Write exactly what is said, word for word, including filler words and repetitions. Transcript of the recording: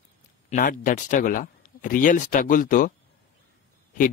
Not that struggle, real స్ట్రగుల్తో.